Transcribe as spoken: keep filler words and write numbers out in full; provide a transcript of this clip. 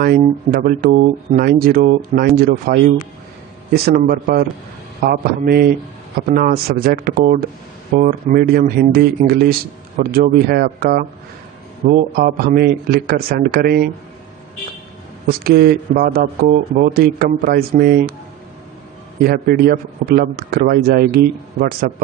Nine double two nine zero nine zero five इस number पर आप हमें अपना सब्जेक्ट कोड और मीडियम हिंदी, इंग्लिश और जो भी है आपका, वो आप हमें लिखकर सेंड करें। उसके बाद आपको बहुत ही कम प्राइस में यह P D F उपलब्ध करवाई जाएगी व्हाट्सएप पर।